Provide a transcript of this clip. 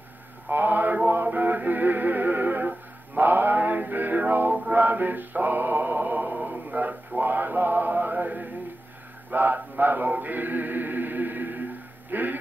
I want to hear my dear old granny's song at twilight, that melody.